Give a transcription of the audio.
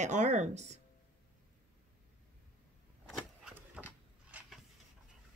Arms.